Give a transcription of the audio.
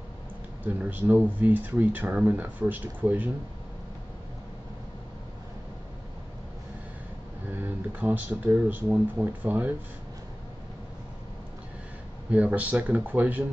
Then there's no V3 term in that first equation. And the constant there is 1.5. We have our second equation.